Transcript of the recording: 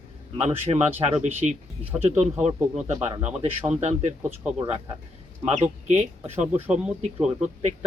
মানুষের মাঝে আরো বেশি সচেতন হওয়ার প্রবণতা বাড়ানো, আমাদের সন্তানদের খোঁজ খবর রাখা, মাদককে সর্বসম্মতিক্রমে প্রত্যেকটা।